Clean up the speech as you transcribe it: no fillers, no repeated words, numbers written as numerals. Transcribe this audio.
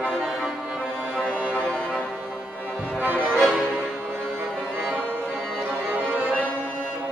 (no speech)